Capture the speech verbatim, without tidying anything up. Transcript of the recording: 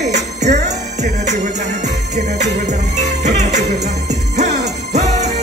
Girl, can I do it like, can I do it like, can I do it like, huh, huh?